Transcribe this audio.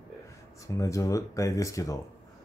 そんな状態ですけど。